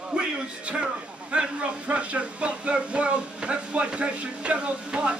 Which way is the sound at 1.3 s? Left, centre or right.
Right.